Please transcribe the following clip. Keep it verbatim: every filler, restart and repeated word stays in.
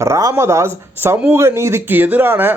ராமதாஸ் சமூக நீதிக்கு எதிரான.